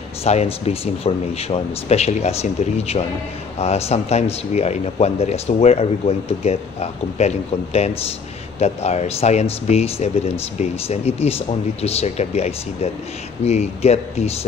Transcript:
Science-based information, especially us in the region. Sometimes we are in a quandary as to where are we going to get compelling contents that are science-based, evidence-based, and it is only through CircaBIC that we get these